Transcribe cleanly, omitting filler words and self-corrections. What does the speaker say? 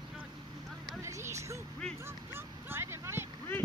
Vas-y, joue. Oui. Ouais, bien parlé. Oui.